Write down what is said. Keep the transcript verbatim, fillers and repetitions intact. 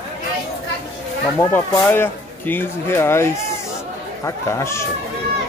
Mamão papaya, quinze reais a caixa.